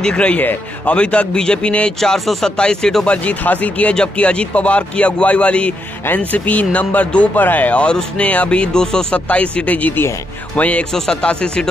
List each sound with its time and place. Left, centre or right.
0.0 s a man's voice: left
1.9 s speech: centre
2.1 s speech: centre
2.5 s speech: centre
3.4 s speech: left
3.9 s speech: left
7.8 s a man's voice: left
11.2 s a man's voice: left